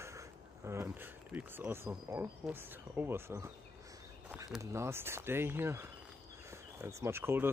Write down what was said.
And the week's also almost over, so the last day here. And it's much colder.